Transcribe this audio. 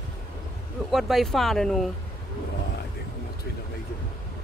Wat wij varen nu? Ja, ik denk 120 meter.